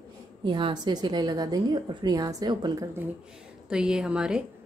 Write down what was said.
यहाँ से सिलाई लगा देंगे और फिर यहाँ से ओपन कर देंगे। तो ये हमारे।